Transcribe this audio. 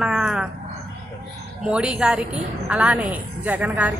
మోడీ గారికి అలానే జగన్ గారికి.